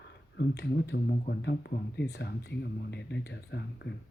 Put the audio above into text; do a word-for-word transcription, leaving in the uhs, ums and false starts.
รวมถึงวัตถุมงคลทั้งปวงที่สามสิงห์อมูเลตได้จัดสร้างขึ้น